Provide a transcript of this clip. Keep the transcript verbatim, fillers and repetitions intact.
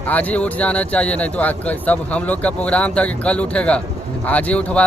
आज ही उठ जाना चाहिए, नहीं तो सब हम लोग का प्रोग्राम था कि कल उठेगा, आज ही उठवा।